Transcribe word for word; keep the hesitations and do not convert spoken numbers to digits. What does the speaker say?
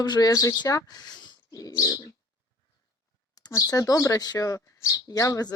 Продовжує життя. І це добре, що я.